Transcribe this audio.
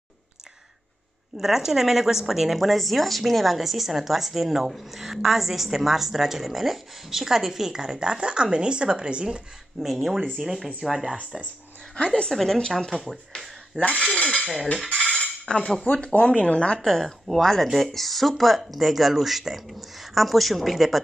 Dragele mele gospodine, bună ziua și bine v-am găsit sănătoase din nou! Azi este marți, dragele mele, și ca de fiecare dată am venit să vă prezint meniul zilei pe ziua de astăzi. Haideți să vedem ce am făcut. La primul fel am făcut o minunată oală de supă de găluște. Am pus și un pic de